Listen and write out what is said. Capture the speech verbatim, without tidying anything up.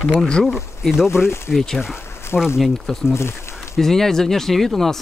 Bonjour и добрый вечер. Может, меня никто смотрит. Извиняюсь за внешний вид, у нас.